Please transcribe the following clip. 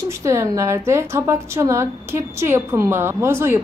Geçmiş dönemlerde tabak, çanak, kepçe yapımı, vazo